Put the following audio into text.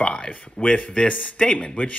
5 with this statement, which